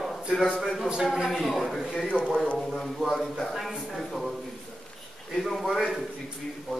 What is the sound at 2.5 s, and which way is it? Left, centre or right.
A man's voice, centre.